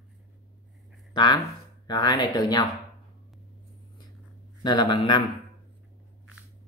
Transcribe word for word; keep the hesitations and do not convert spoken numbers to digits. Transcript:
tám. Rồi hai này trừ nhau. Đây là bằng năm.